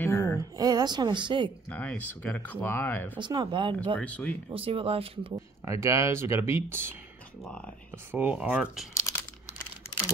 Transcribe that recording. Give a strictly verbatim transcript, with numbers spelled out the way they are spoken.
Oh. Hey, that's kind of sick. Nice. We got a Clive. That's not bad, but that's pretty sweet. We'll see what Live can pull. All right, guys, we got a beat. Clive. The full art.